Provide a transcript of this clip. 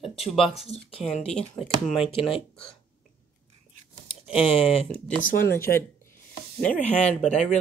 Got two boxes of candy, like Mike and Ike. And this one, which I never had, but I really